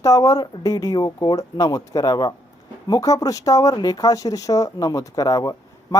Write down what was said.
DDO code नमूद करावा. मुखपृष्ठावर लेखाशीर्ष नमूद करावं.